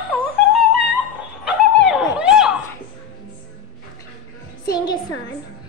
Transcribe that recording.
Wait. Sing a song.